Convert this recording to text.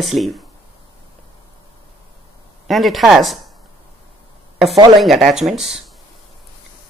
Sleeve, and it has a following attachments.